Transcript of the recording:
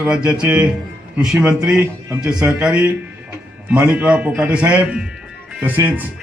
राज्याचे कृषी मंत्री आमचे सहकारी माणिकराव कोकाटे साहेब, तसेच.